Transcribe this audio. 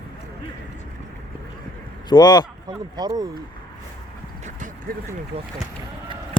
좋아. 방금 바로 탁탁 해줬으면 좋았을 것 같아.